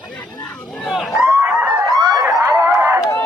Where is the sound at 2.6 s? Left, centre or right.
Right.